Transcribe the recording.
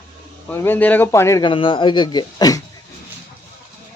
എന്തെങ്കിലുമൊക്കെ പണിയെടുക്കണം എന്നാ അതൊക്കെ.